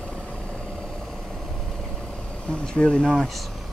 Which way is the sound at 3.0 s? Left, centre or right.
Centre.